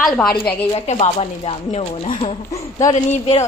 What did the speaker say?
আর ভারী ব্যাগ, এই ব্যাগটা বাবা নেবে, আমি নেবো না। ধরো নিয়ে বেরো।